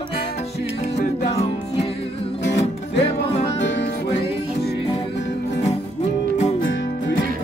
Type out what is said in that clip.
That shoe, said don't you step on my blue suede shoes. Woo.